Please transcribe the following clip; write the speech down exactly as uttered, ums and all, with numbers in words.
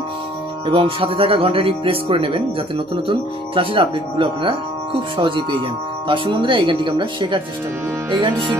এবং সাথে থাকা ঘন্টাটি প্রেস করে নেবেন, যাতে নতুন নতুন ক্লাসের আপডেটগুলো আপনারা খুব সহজেই পেয়ে যান। তো আসুন বন্ধুরা, এই গানটিকে আমরা শেখার চেষ্টা করি। এই গানটি।